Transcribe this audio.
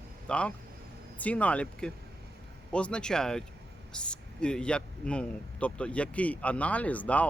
Так? Ці наліпки означають, як, ну, тобто, який аналіз, да,